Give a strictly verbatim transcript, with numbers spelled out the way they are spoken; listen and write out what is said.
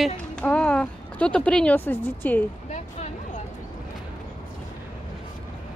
А, кто-то принес из детей. Да? А, ну ладно.